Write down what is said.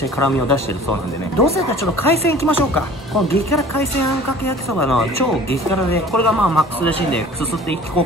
辛みを出してるそうなんでね。どうせやったらちょっと海鮮いきましょうか。この激辛海鮮あんかけ焼きそばの超激辛で、これがまあマックスらしいんで、すすっていこう。